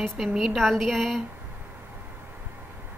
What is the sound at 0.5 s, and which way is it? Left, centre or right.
Speech, centre.